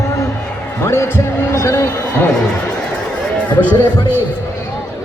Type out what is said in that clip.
বাড়িয়েছেন ওখানে, অবশ্যই রেফারি।